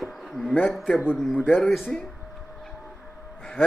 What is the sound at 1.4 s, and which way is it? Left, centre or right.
Speech, left.